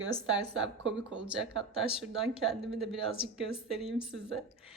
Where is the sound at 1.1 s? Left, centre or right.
Centre.